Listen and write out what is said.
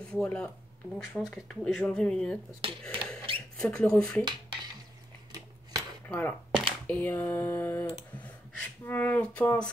Voilà. Donc je pense que tout. Et je vais enlever mes lunettes parce que fuck le reflet. Voilà. Et je pense.